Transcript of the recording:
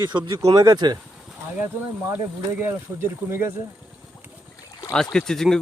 কি সবজি কমে গেছে? আগে তো নয়, মাঠে বুড়ে গিয়ে এখন সবজি একটু কমে গেছে। আজকে চিচিঙ্গে।